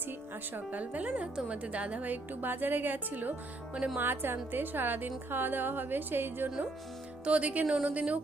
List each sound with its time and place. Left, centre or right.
0.5 s a woman's voice: right
7.3 s speech: right